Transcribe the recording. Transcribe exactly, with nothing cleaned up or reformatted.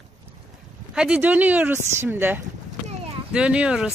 Hadi dönüyoruz şimdi. Nereye? Dönüyoruz.